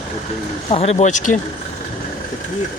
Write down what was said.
А грибочки? Такі.